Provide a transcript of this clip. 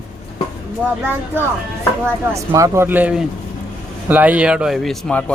Mobile તો. Smart watch લેવી, લાવી હેડો એવી સ્માર્ટ.